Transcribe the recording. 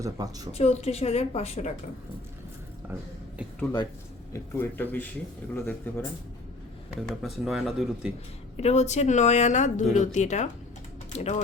500। 34,500 টাকা। আর একটু লাইট, একটু এটা বেশি, এগুলো দেখতে পারেন। এগুলো আপনার 9 আনা 2 রতি। এটা হচ্ছে 9 আনা 2 রতি। এটা।